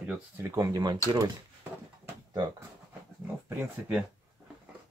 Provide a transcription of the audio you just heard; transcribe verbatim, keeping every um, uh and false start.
Придется целиком демонтировать. Так, ну, в принципе,